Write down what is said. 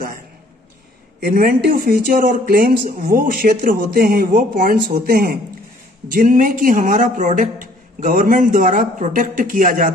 है। Inventive feature और claims वो क्षेत्र होते हैं, वो पॉइंट्स होते हैं जिनमें कि हमारा प्रोडक्ट गवर्नमेंट द्वारा प्रोटेक्ट किया जाता।